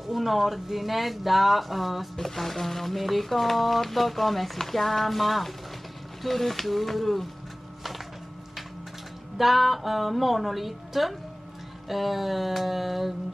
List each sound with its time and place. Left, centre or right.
0.1 s speech: centre
9.4 s speech: centre